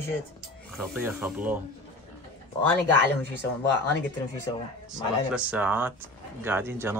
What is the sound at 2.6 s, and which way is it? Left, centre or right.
Speech, centre.